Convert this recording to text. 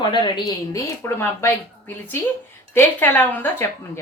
Vada ready అయింది. ఇప్పుడు మా అబ్బాయి పిలిచి టేస్ట్ ఎలా ఉందో చెప్పమని.